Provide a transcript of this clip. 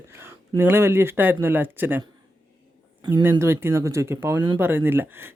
നിങ്ങളെ വലിയ ഇഷ്ടമായിരുന്നല്ലോ അച്ഛന്, ഇന്നെന്ത് പറ്റിയെന്നൊക്കെ ചോദിക്കും. അപ്പോൾ അവനൊന്നും പറയുന്നില്ല.